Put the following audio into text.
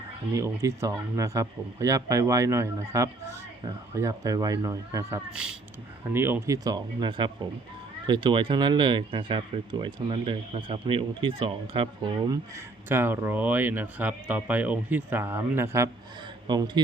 อันนี้องค์ที่สองนะครับผมขออนุญาตไปไวหน่อยนะครับ ขออนุญาตไปไวหน่อยนะครับ อันนี้องค์ที่สองนะครับผมสวยๆทั้งนั้นเลยนะครับสวยๆทั้งนั้นเลยนะครับนี่องค์ที่สองครับผม900นะครับ ต่อไปองค์ที่สามนะครับ องค์ที่